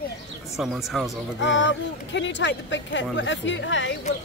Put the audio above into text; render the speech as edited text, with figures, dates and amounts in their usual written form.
Someone's house over there. Well, can you take the big cat? Wonderful. If you, hey, well,